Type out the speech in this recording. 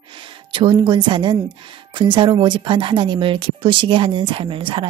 좋은 군사는 군사로 모집한 하나님을 기쁘시게 하는 삶을 살아야.